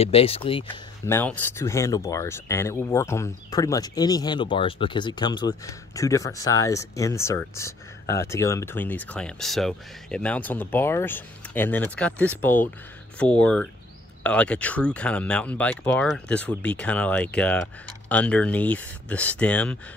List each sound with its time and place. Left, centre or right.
0.0 s speech: left
1.1 s speech: centre